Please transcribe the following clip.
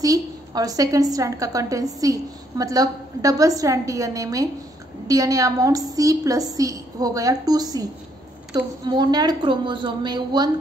सी और second strand का content सी, मतलब double strand DNA में DNA amount C plus C हो गया 2C। तो मोनाड क्रोमोसोम में 1